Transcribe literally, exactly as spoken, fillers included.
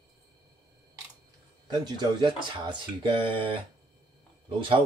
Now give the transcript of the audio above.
跟住就一茶匙嘅老抽。